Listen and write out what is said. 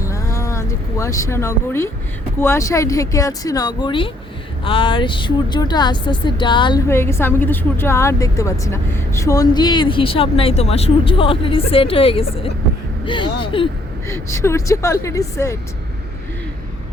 যে কুয়াশা নগরী, কুয়াশায় ঢেকে আছে নগরী, আর সূর্যটা আস্তে আস্তে ডাল হয়ে গেছে। আমি কিন্তু সূর্য আর দেখতে পাচ্ছি না। সঞ্জিত, হিসাব নাই তোমার, সূর্য অলরেডি সেট হয়ে গেছে, সূর্য অলরেডি সেট।